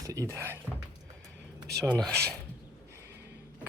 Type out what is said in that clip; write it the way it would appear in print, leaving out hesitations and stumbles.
Ідеально. Все наше.